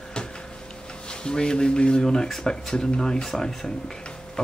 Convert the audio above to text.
Really, really unexpected and nice, I think.